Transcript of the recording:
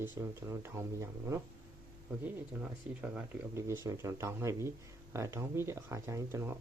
ကိုကျွန်တော် down ပေးရမှာပေါ့နော်။ Okay ကျွန်တော် AC Tracker 2 application ကိုကျွန်တော် down လိုက်ပြီ။အဲ down ပြီးတဲ့အခါကျရင်ကျွန်တော်